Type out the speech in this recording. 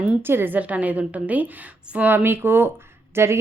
మంచి రిజల్ట్ అనేది ఉంటుంది. మీకు జరిగే.